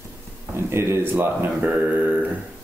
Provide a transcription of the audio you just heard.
And it is lot number